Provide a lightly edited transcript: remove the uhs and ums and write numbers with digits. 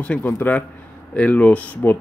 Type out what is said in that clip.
A encontrar los